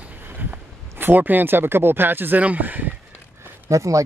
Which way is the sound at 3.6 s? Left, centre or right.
Right.